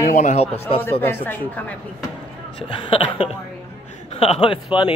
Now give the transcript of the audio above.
Didn't want to help us. That's the truth. Come at people. Oh, it's funny.